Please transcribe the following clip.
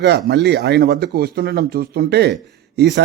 మళ్లీ ఆయన వద్దకు వస్తుండడం చూస్తుంటే ఈసారి.